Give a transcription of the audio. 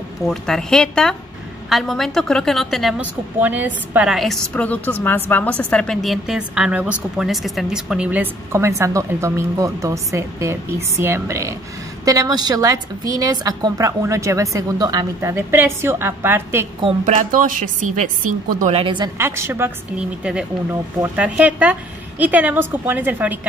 Por tarjeta. Al momento creo que no tenemos cupones para estos productos más. Vamos a estar pendientes a nuevos cupones que estén disponibles comenzando el domingo 12 de diciembre. Tenemos Gillette Venus, a compra 1 lleva el segundo a mitad de precio. Aparte, compra 2 recibe $5 en Extra Bucks, límite de 1 por tarjeta. Y tenemos cupones del fabricante.